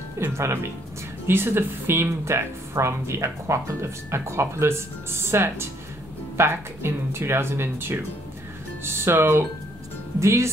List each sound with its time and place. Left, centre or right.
0.2 s speech: right